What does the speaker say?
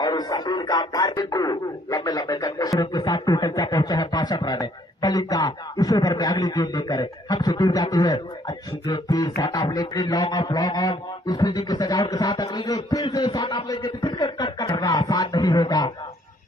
और उस अपील का पार्टी को लंबे लंबे कदमों के साथ टोटल क्या पहुंचा है 62 रन। मलिंगा इस ओवर में अगली गेंद लेकर हमसे दूर जाते हुए अच्छी गेंद थी, short of leg, long off long on, इस फील्डिंग के सजावट के साथ अगली गेंद फिर से short of leg, फिर कट करना आसान नहीं होगा।